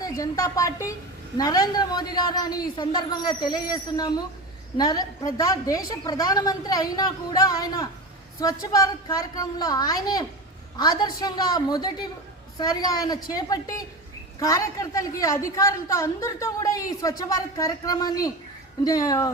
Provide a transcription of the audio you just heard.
Janata party Narendra Modi గారు అని ఈ సందర్భంగా తెలియజేస్తున్నాము. దేశ ప్రధానమంత్రి అయినా కూడా ఆయన స్వచ్ఛ భారత్ కార్యక్రమంలో ఆయనే ఆదర్శంగా మొదటిసారిగా ఆయన చేపట్టి కార్యకర్తలకి, అధికారులతో అందరితో కూడా ఈ స్వచ్ఛ భారత్ కార్యక్రమాన్ని.